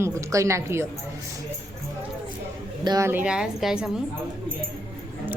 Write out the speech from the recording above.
મોટું કઈ નાખ્યું. દવા લઈને આવ્યા છે ગાઈસ. અમુક.